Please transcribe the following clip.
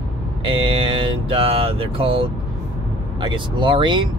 And they're called, I guess, Laurine.